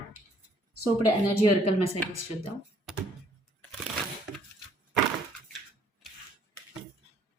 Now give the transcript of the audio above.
So ఇప్పుడు energy Oracle messages చూద్దాం.